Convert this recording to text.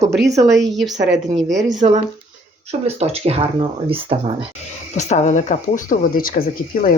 Обрізала її, всередині вирізала, щоб листочки гарно відставали. Поставила капусту, водичка закипіла, я